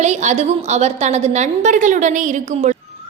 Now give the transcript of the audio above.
அதுவும் அவர் தனது நண்பர்களுடனே இருக்கும்.